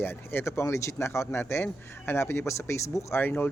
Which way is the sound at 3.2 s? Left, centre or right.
Left.